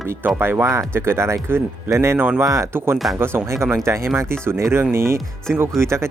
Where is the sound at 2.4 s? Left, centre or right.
Right.